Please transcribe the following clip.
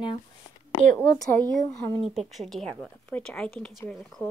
Now, it will tell you how many pictures you have left, which I think is really cool.